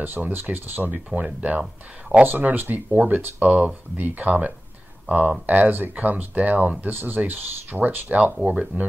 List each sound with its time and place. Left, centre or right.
0.0 s speech: right; by 2.2 s centre
2.2 s speech: right
3.4 s speech: centre
3.9 s speech: right
8.2 s speech: right